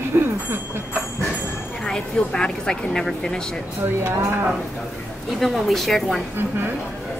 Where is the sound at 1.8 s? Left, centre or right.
Centre.